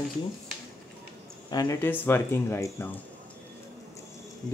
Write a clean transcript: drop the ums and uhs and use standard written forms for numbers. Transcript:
And it is working right now.